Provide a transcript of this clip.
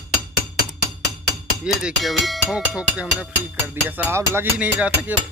ये देखिए अभी ठोक ठोक के हमने फ्री कर दिया साहब, लग ही नहीं रहा था कि।